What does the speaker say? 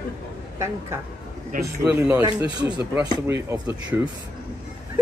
Danke. This is really nice. This is the Brasserie of the Chouffe.